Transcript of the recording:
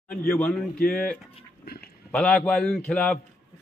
ये वनुन कि ब्लाक वालन खिलाफ।